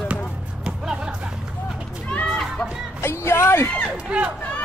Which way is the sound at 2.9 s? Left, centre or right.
Left.